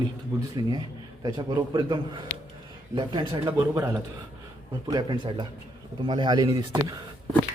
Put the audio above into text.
Buddhist लेणी आहे, त्याच्याबरोबर एकदम लेफ्ट हँड साईडला बरोबर आलात, भरपूर लेफ्ट हँड साईडला, तर तुम्हाला ह्या लेणी दिसतील.